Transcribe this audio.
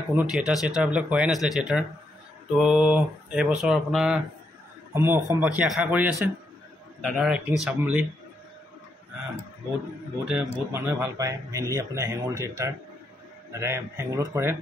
কোনো থিয়েটাৰ চিয়েটাৰবিলাক হোৱাই নাছিলে থিয়েটাৰ। তো এইবছৰ আপোনাৰ সমূহ অসমবাসীয়ে আশা কৰি আছে দাদাৰ এক্টিং চাম বুলি। বহুতে বহুত মানুহে ভাল পায়। মেইনলি আপোনাৰ হেঙুল থিয়েটাৰ, দাদাই হেঙুলত কৰে।